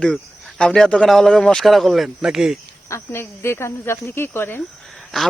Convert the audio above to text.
আপনি এতক্ষণ আমার লগে মস্করা করলেন নাকি? আপনি দেখানো যে আপনি কি করেন।